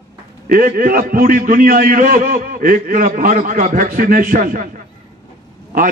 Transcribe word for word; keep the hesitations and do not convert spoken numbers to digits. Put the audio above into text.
एक तरफ पूरी दुनिया यूरोप, एक तरफ भारत का वैक्सीनेशन। आज।